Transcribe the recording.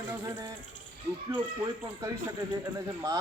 એનો છે ને ઉપયોગ કોઈ પણ કરી શકે છે અને છે.